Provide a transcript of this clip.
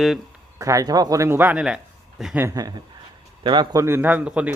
ขายเฉพาะคนในหมู่บ้านนี่แหละ แต่ว่าคนอื่นถ้าคนที่